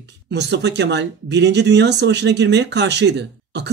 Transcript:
Mustafa Kemal 1. Dünya Savaşı'na girmeye karşıydı. Akıl